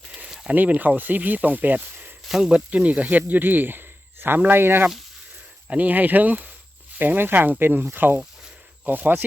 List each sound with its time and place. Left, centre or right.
0.3 s a sound: centre
0.5 s speech: right
2.2 s speech: centre
2.5 s speech: right
5.6 s speech: right